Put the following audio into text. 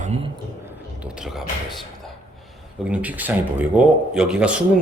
또 들어가 보겠습니다. 여기는 픽스장이 보이고 여기가 수문.